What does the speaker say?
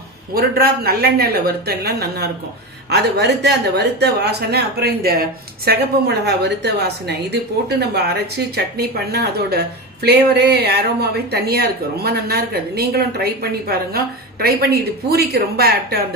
ஒரு டிராப் நல்லெண்ணெயில் வறுத்தெல்லாம் நல்லா இருக்கும். அது வறுத்த அந்த வறுத்த வாசனை, அப்புறம் இந்த சிகப்பு மிளகா வறுத்த வாசனை, இது போட்டு நம்ம அரைச்சி சட்னி பண்ணால் அதோட ஃப்ளேவரே அரோமாவே தனியாக இருக்குது. ரொம்ப நல்லா இருக்காது. நீங்களும் ட்ரை பண்ணி பாருங்க. ட்ரை பண்ணி இது பூரிக்கு ரொம்ப ஆப்டாக இருந்தது.